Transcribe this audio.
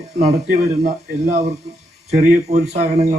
നടത്തിവരുന്ന എല്ലാവർക്കും ചെറിയ പ്രോത്സാഹനങ്ങൾ.